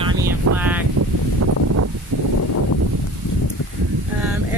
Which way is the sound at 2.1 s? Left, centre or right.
Right.